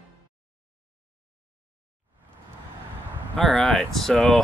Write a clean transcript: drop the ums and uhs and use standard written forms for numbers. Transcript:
All right, so